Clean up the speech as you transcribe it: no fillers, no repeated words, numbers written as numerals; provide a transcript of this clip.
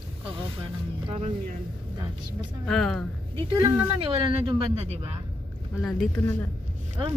Oo, parang yan. Parang yan. Dutch. Basta Ah, dito lang naman eh, wala na doon banda, di ba? Wala, dito na lang. Oh.